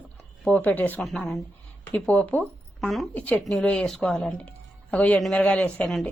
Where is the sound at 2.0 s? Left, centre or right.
Centre.